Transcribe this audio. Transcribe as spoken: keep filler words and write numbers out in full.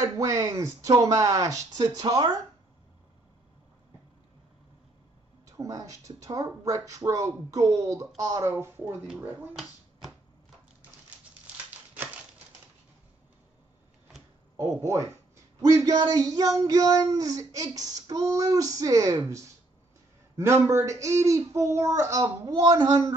Wings, Tomas Tatar. Tomas Tatar, retro gold auto for the Red Wings. Oh boy. We've got a Young Guns exclusives, numbered eighty-four of one hundred.